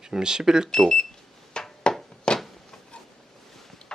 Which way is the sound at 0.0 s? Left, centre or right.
Centre.